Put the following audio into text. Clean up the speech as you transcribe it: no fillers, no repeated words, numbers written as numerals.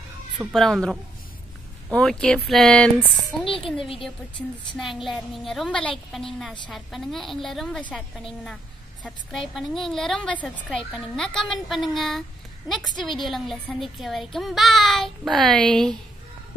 சூப்பராக வந்துடும். Okay friends, உங்களுக்கு இந்த வீடியோ பிடிச்சிருந்துச்சுன்னா எங்களை நீங்கள் ரொம்ப லைக் பண்ணீங்கன்னா ஷேர் பண்ணுங்கள், எங்களை ரொம்ப ஷேர் பண்ணீங்கன்னா சப்ஸ்கிரைப் பண்ணுங்கள், எங்களை ரொம்ப சப்ஸ்கிரைப் பண்ணீங்கன்னா கமெண்ட் பண்ணுங்கள். நெக்ஸ்ட் வீடியோவில் உங்களை சந்திக்கிற வரைக்கும் பாய் பாய்.